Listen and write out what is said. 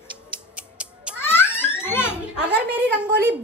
अगर मेरी रंगोली।